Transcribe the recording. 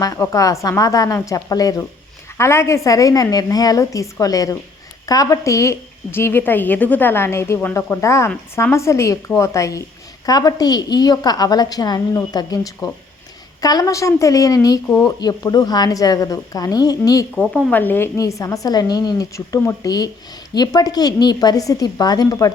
ఒక సమాధానం చెప్పలేరు. అలాగే సరైన నిర్ణయాలు తీసుకోలేరు. కాబట్టి జీవిత ఎదుగుదల అనేది ఉండకుండా సమస్యలు ఎక్కువ అవుతాయి. కాబట్టి ఈ యొక్క అవలక్షణాన్ని నువ్వు తగ్గించుకో. కల్మషం తెలియని నీకు ఎప్పుడూ హాని జరగదు. కానీ నీ కోపం వల్లే నీ సమస్యలన్నీ నిన్ను చుట్టుముట్టి ఇప్పటికీ నీ పరిస్థితి బాధింపబడుతుంది.